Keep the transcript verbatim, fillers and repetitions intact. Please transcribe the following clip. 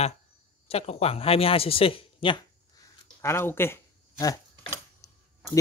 Chắc nó khoảng hai mươi hai xê xê nha. Khá là ok. Đây.